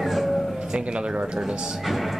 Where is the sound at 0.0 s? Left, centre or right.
Centre.